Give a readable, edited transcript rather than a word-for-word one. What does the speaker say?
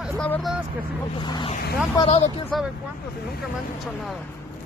La verdad es que sí. Me han parado quién sabe cuántos y nunca me han dicho nada.